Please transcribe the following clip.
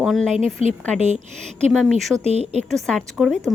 অনলাইনে ফ্লিপকার্টে কিংবা মিশোতে একটু সার্চ করবে।